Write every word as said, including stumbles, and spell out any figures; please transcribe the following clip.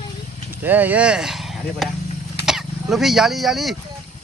เย้เย้ เรียบร้อย ลูกพี่ยาลียาลี。